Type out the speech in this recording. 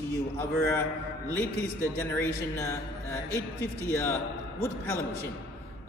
You our latest generation 850 wood pellet machine.